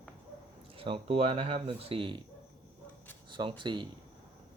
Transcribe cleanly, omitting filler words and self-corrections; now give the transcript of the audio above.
สองตัวนะครับ14 24